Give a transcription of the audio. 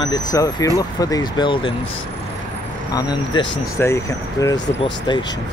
So if you look for these buildings, and in the distance there, there is the bus station.